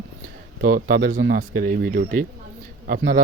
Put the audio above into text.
তো তাদের জন্য আজকের এই ভিডিওটি। আপনারা।